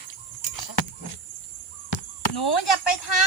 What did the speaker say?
หนูอย่าไปท